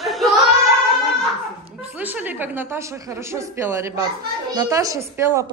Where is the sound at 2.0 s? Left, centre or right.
Centre.